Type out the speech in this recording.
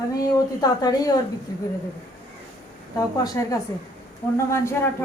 আমি অতি তাড়াতাড়ি ওর বিক্রি করে দেবো, তাও কষাইয়ের কাছে, অন্য মানুষের আর।